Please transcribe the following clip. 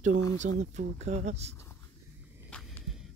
Storms on the forecast.